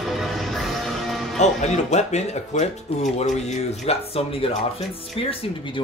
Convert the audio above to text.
Oh, I need a weapon equipped. Ooh, what do we use? We got so many good options. Spears seem to be doing